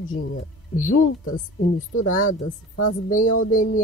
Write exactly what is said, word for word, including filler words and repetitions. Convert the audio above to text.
Juntas e misturadas, faz bem ao D N A.